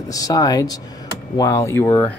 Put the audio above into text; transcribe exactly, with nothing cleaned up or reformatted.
The sides while you were